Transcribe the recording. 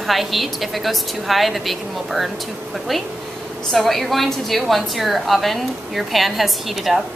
High heat. If it goes too high, the bacon will burn too quickly. So what you're going to do once your pan has heated up,